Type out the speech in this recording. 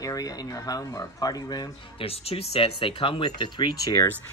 Area in your home or a party room. There's two sets. They come with the three chairs.